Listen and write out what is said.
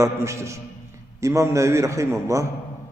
Yaratmıştır. İmam Nevevi rahimullah.